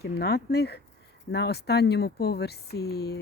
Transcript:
Кімнатних. На останньому поверсі.